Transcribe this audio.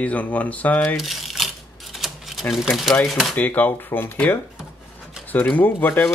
Is on one side, and we can try to take out from here. So remove whatever.